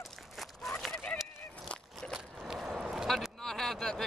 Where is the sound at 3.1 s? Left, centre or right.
Centre.